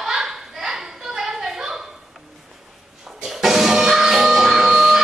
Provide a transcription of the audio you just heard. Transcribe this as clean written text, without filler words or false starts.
जरा दूध तो गरम कर लूं।